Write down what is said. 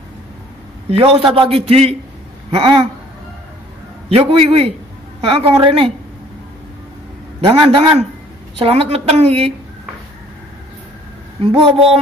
Iya, Ustaz Wakidi. Heeh. Ya kuwi kuwi. Heeh, kok rene. Dangan, dangan. Selamat meteng iki. Mbuh apa.